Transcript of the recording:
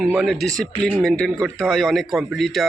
মানে discipline maintain করতে হয়, অনেক কম্পিটিটার।